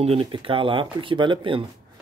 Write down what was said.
NPK lá, porque vale a pena.